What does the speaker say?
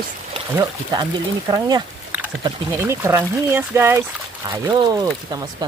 Ayo kita ambil ini kerangnya. Sepertinya ini kerang hias guys. Ayo kita masukkan.